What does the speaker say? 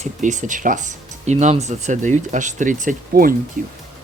тисяч раз. І нам за це дають аж 30 поінтів.